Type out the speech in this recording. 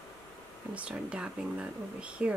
I'm going to start dabbing that over here.